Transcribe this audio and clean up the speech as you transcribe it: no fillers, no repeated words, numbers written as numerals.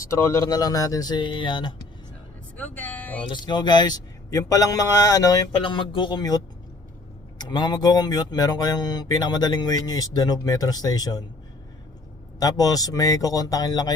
Stroller na lang natin si Yana. So, let's go, guys. Oh, let's go, guys. Yung palang mga ano, yung palang magko-commute, mga magko-commute, meron kayong pinakamadaling way nyo is Danube Metro Station. Tapos may kukontakin lang kayo.